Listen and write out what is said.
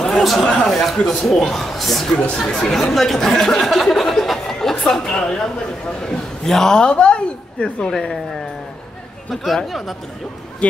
厄年。そうなんです。厄年ですよね。やんなきゃダメ。奥さんからやんなきゃダメ。やばいってそれ。高にはなってないよ。